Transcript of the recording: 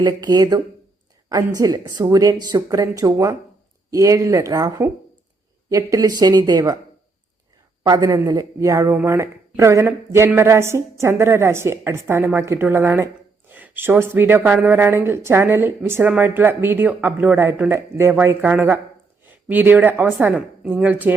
കേതു, 5-ൽ സൂര്യൻ, ശുക്രൻ, ചൊവ്വ, 7-ല് രാഹു, 8-ല് ശനിദേവ, 11-ല് വ്യാഴവുമാണ്. പ്രവചനം ജന്മരാശി ചന്ദ്രരാശിയെ അടിസ്ഥാനമാക്കിയിട്ടുള്ളതാണ്. ഷോർട്സ് വീഡിയോ കാണുന്നവരാണെങ്കിൽ ചാനലിൽ വിശദമായിട്ടുള്ള വീഡിയോ അപ്ലോഡ് ആയിട്ടുണ്ട്, ദയവായി കാണുക. വീഡിയോയുടെ അവസാനം നിങ്ങൾ ചെയ്യേണ്ട